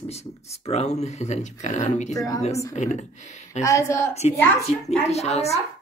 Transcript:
Ein bisschen das Brown. Nein, ich habe keine Ahnung, wie die das eine. Also, sieht niedlich aus.